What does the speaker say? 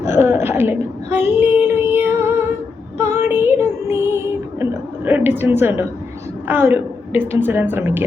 അല്ലേ, hallelujah പാടിയിടുന്നീ, distance കണ്ടോ? ആ ഒരു ഡിസ്റ്റൻസ് ഇടാൻ ശ്രമിക്കുക.